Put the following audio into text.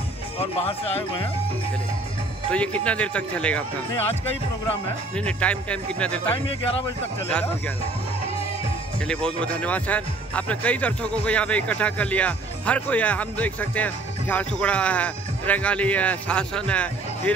और बाहर से आए हुए हैं। चलिए, तो ये कितना देर तक चलेगा आपका? नहीं, आज का ही प्रोग्राम है। नहीं, टाइम कितना देर तक? टाइम ये 11 बजे तक चलेगा। रात को 11 बजे। चलिए, बहुत बहुत धन्यवाद सर, आपने कई दर्शकों को यहाँ पे इकट्ठा कर लिया। हर कोई है, हम देख सकते हैं झारसुगुड़ा है, रंगाली है, शासन है, फिर।